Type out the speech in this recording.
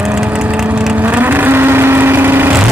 (no speech)